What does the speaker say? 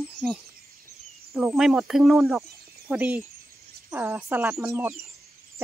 นี่ ปลูกไม่หมดถึงนู่นหรอก พอดี สลัดมันหมด